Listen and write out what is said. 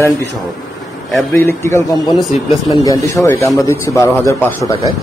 Guarantee সহ, Every electrical components replacement guarantee সহ এটা আমরা দিচ্ছি 12,500 টাকায়।